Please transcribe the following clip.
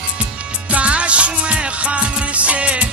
काश मैं खान से।